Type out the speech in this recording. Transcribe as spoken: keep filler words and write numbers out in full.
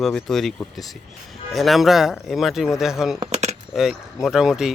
কীভাবে তৈরি করতেছি। এখানে আমরা এই মাটির মধ্যে এখন এই মোটামুটি।